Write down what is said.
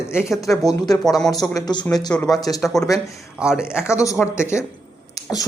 এক্ষেত্রে বন্ধুদের পরামর্শগুলো একটু শুনে চলবার চেষ্টা করবেন। আর একাদশ ঘর থেকে।